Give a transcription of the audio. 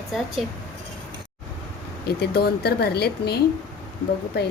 चेप. इथे दोन तर भरलेत मी, बघू पहिले.